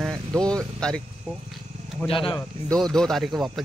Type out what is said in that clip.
2 तारीख को होने वाला है। 2 तारीख को वापस।